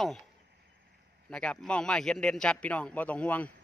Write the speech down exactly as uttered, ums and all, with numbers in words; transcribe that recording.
นะครับมองมาเห็นเด่นชัดพี่น้องบ่ต้องห่วง